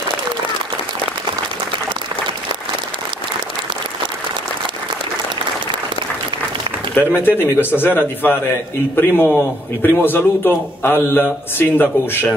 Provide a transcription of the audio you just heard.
Permettetemi questa sera di fare il primo saluto al sindaco uscente.